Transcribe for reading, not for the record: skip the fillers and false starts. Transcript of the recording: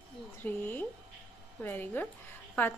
3. Very good. Fatima.